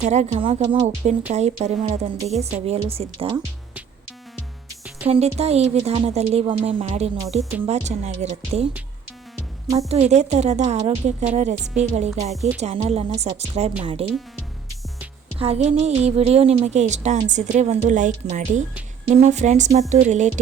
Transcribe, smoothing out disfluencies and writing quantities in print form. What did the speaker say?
ಥರ ಘಮ ಘಮ ಉಪ್ಪಿನಕಾಯಿ ಪರಿಮಳದೊಂದಿಗೆ ಸವಿಯಲು ಸಿದ್ಧ. ಖಂಡಿತ ಈ ವಿಧಾನದಲ್ಲಿ ಒಮ್ಮೆ ಮಾಡಿ ನೋಡಿ, ತುಂಬ ಚೆನ್ನಾಗಿರುತ್ತೆ. ಮತ್ತು ಇದೇ ಥರದ ಆರೋಗ್ಯಕರ ರೆಸಿಪಿಗಳಿಗಾಗಿ ಚಾನಲನ್ನು ಸಬ್ಸ್ಕ್ರೈಬ್ ಮಾಡಿ. ಹಾಗೆಯೇ ಈ ವಿಡಿಯೋ ನಿಮಗೆ ಇಷ್ಟ ಅನಿಸಿದರೆ ಒಂದು ಲೈಕ್ ಮಾಡಿ, ನಿಮ್ಮ ಫ್ರೆಂಡ್ಸ್ ಮತ್ತು ರಿಲೇಟಿವ್.